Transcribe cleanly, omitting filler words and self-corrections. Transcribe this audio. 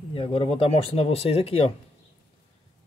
E agora eu vou estar mostrando a vocês aqui, ó.